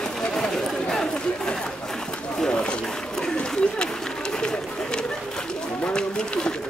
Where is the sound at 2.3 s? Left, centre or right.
Centre.